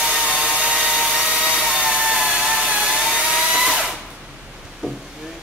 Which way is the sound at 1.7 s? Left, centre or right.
Centre.